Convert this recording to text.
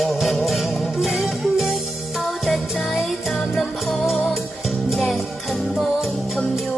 นึกนึกเอาแต่ใจตามลำพอง แน่ท่านมองทำอยู่